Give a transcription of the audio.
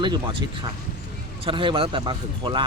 เล่นอยู่หมอชิดค่ะ ฉันให้มาตั้งแต่มาถึงโคราช